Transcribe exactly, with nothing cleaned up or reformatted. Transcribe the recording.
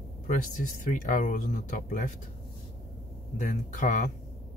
Press these three arrows on the top left, then car.